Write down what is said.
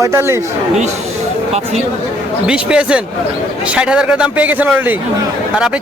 45। 20 পাচ্ছি। 20 পেয়েছেন, 60,000 করে দাম পেয়ে গেছেন অলরেডি। আর আপনি?